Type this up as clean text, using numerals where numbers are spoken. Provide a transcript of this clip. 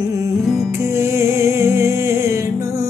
के।